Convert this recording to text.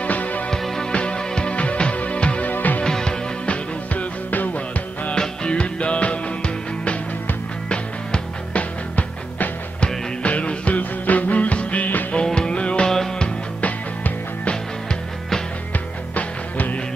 Hey, little sister, what have you done? Hey, little sister, who's the only one? Hey,